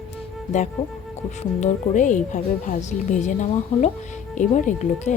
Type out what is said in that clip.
দেখো খুব সুন্দর করে এইভাবে ভেজে নেওয়া হলো। এবার এগুলোকে